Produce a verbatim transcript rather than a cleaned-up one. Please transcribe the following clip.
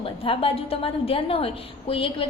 બધા બાજુ તમારું ધ્યાન ન હોય, કોઈ એક.